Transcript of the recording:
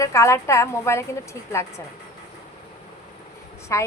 কালারটা মোবাইলে কিন্তু ঠিক লাগছে না। শাড়ি।